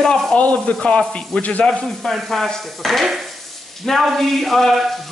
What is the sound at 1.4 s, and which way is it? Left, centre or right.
Speech, left.